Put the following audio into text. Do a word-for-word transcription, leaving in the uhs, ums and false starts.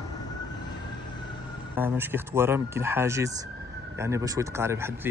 مش كي اختوارا كاين حاجز يعني باش يتقارب حد.